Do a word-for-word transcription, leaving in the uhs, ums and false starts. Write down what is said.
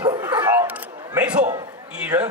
好，没错，以人。